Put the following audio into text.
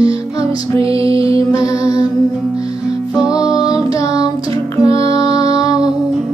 I will scream and fall down to the ground.